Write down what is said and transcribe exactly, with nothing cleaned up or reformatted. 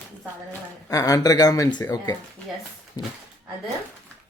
സാധനങ്ങളാണ്. ആ, under garments, okay. Yes, അത്.